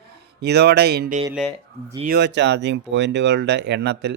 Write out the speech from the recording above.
ഇതോടെ ഇന്ത്യയിലെ ജിയോ ചാർജിംഗ് പോയിന്റുകളുടെ എണ്ണത്തിൽ.